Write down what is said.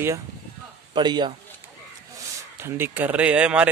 पड़िया ठंडी कर रहे हैं हमारे।